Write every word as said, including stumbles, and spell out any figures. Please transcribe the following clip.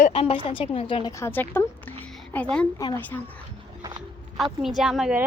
En baştan çekmek zorunda kalacaktım. O yüzden en baştan atmayacağıma göre.